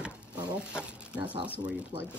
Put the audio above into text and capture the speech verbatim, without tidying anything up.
bubble. And that's also where you plug the